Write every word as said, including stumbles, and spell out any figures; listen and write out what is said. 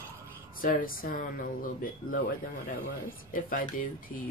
Start to sound a little bit lower than what I was. If I do to you.